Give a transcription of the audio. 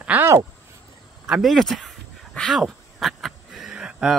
Ow! I'm being attacked. Ow!